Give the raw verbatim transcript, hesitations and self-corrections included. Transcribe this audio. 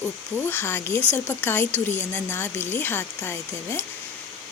ಉಪ್ಪು ಹಾಗೆಯೇ ಸ್ವಲ್ಪ ಕಾಯಿ ತುರಿಯನ್ನು ನಾವಿಲ್ಲಿ ಹಾಕ್ತಾ ಇದ್ದೇವೆ.